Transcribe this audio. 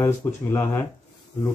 कुछ मिला है।